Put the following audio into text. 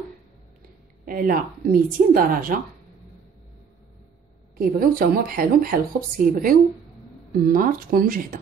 على 200 درجه. كيبغيو تا هما بحالهم بحال الخبز، كيبغيو النار تكون مجهده.